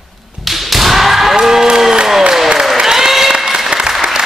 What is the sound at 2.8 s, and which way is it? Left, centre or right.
Applause, centre.